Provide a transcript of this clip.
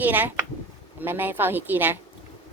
กี้นะ แม่เฝ้าฮิกกี้นะ